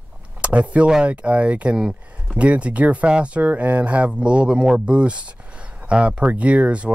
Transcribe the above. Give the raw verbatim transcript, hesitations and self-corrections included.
I feel like I can get into gear faster and have a little bit more boost uh, per gears.